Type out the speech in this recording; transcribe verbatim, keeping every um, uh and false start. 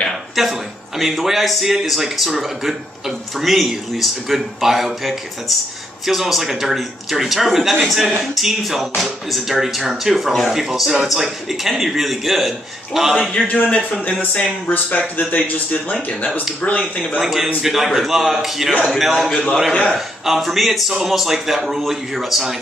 Definitely. I mean, the way I see it is like sort of a good, uh, for me at least, a good biopic, if that's, feels almost like a dirty, dirty term, but that being said, teen film is a dirty term too for a lot Yeah. of people, so it's like, it can be really good. um, Well, you're doing it from in the same respect that they just did Lincoln. That was the brilliant thing about what Lincoln, Good Night, Good Luck, you know, yeah, Good Night, Milk, Good Luck, whatever. Yeah. Um, for me, it's almost like that rule that you hear about science.